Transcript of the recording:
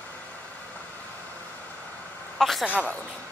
Achter haar woning.